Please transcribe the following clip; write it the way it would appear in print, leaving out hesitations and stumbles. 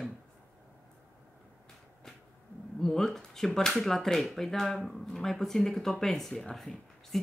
Mult și împărțit la 3. Păi da, mai puțin decât o pensie ar fi. Știți?